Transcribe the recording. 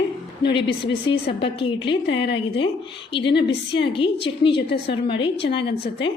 ನೋಡಿ, ಬಿಸಿ ಬಿಸಿ ಸಬ್ಬಕ್ಕಿ ಇಡ್ಲಿ ತಯಾರಾಗಿದೆ. ಇದನ್ನು ಬಿಸಿಯಾಗಿ ಚಟ್ನಿ ಜೊತೆ ಸರ್ವ್ ಮಾಡಿ, ಚೆನ್ನಾಗಿ ಅನಿಸುತ್ತೆ.